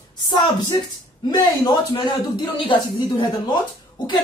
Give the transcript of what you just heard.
Subject may not، معناها دوك ديروا negative، زيدوا هذا ال not وكان.